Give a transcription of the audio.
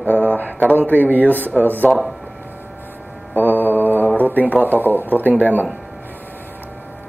Currently we use XORP routing protocol, routing daemon.